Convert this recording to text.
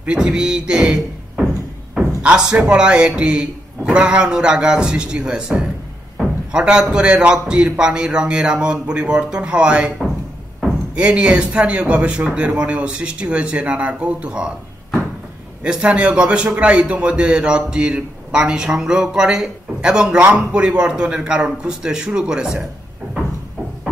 পৃথিবীতে আছড়ে পড়া একটি গ্রহাণুর আঘাত সৃষ্টি হয়েছে। হঠাৎ করে হ্রদটির পানির রঙের এমন পরিবর্তন হওয়ায় এ নিয়ে স্থানীয় গবেষকদের মনেও সৃষ্টি হয়েছে নানা কৌতূহল। স্থানীয় গবেষকরা ইতোমধ্যে হ্রদটির পানি সংগ্রহ করে এবং রং পরিবর্তনের কারণ খুঁজতে শুরু করেছে।